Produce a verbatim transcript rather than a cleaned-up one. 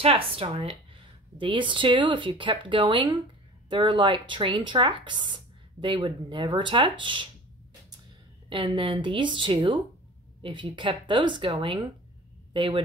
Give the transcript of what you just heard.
Test on it. These two, if you kept going, they're like train tracks. They would never touch. And then these two, if you kept those going, they would